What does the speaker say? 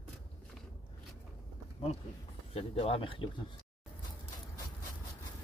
Bueno, devam.